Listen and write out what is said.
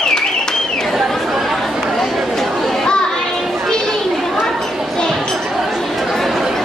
Oh, I am feeling hot today.